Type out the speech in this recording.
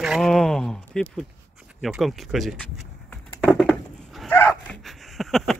아, 테이프 역감기까지.